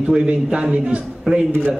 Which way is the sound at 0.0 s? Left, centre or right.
Centre.